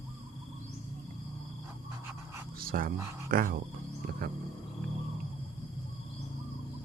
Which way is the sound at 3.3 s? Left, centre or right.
Right.